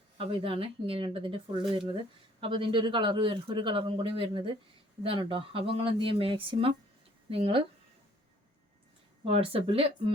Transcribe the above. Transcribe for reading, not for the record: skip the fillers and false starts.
അപ്പോൾ ഇതാണ് ഇങ്ങനെയുണ്ട് ഇതിന്റെ ഫുള്ള് വരുന്നത്. അപ്പോൾ ഇതിന്റെ ഒരു കളറും കൂടി വരുന്നത് ഇതാണ് കേട്ടോ. അപ്പോൾ നിങ്ങൾ എന്ത് ചെയ്യുക, മാക്സിമം നിങ്ങൾ വാട്സപ്പിൽ.